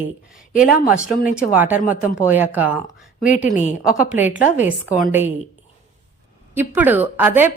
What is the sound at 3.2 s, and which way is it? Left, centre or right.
Speech, left.